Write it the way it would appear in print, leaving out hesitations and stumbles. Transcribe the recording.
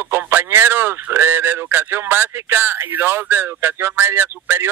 Compañeros de educación básica y 2 de educación media superior.